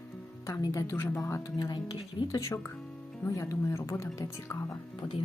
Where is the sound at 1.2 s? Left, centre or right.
Left.